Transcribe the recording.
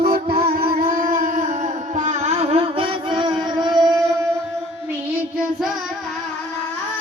कुठार पाहू कसर मीच स्वतःला.